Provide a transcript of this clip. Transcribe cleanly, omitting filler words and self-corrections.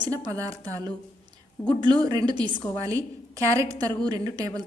పదార్థాలు: గుడ్లు 2 తీసుకోవాలి. క్యారెట్ తరుగు 2 టేబుల్.